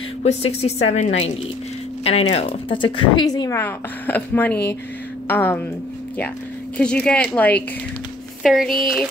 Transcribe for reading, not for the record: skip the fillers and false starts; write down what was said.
Was $67.90. And I know that's a crazy amount of money. Yeah, because you get like 30.